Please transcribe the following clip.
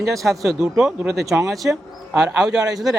Ranger 700 দুটোতে চং আছে, আর আউজা 250-তে।